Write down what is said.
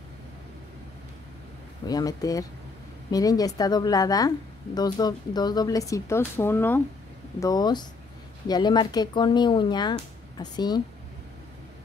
Voy a meter, miren, ya está doblada, dos doblecitos, 1, 2, ya le marqué con mi uña, así.